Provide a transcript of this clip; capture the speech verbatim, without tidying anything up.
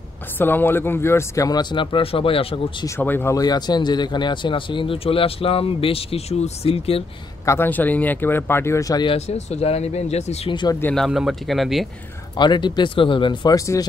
আসসালামু আলাইকুম ভিউয়ার্স, কেমন আছেন আপনারা সবাই? আশা করছি সবাই ভালোই আছেন যে যেখানে আছেন। আজকে কিন্তু চলে আসলাম বেশ কিছু সিল্কের কাতান শাড়ি নিয়ে, একেবারে পার্টি ওয়্যার শাড়ি আছে। সো যারা নেবেন জাস্ট স্ক্রিনশট দিয়ে নাম, নাম্বার, ঠিকানা দিয়ে অর্ডারটি প্লেস করে ফেলবেন। ফার্স্ট যে।